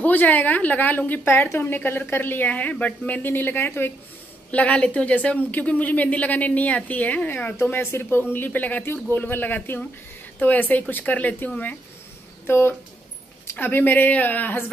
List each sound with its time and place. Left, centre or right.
0.0 s a woman's voice: left
4.5 s a woman's voice: centre
12.4 s a woman's voice: left